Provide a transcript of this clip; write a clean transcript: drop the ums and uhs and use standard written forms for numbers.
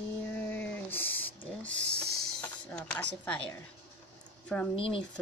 Here's this pacifier from Mimifly.